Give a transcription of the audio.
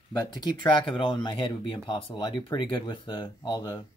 But to keep track of it all in my head would be impossible. I do pretty good with all the